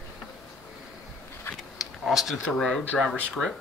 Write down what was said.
Austin Theroux, driver script.